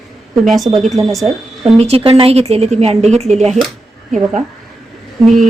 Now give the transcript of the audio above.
तुम्ही असं बघितलं नसेल, पण मी चिकन नाही घेतलेली, ती मी अंडी घेतलेली आहे. हे बघा, मी.